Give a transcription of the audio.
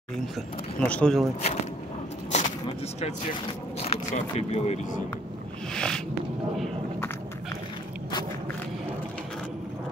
Ну что делаем? На дискотеку с подсадкой белой резины.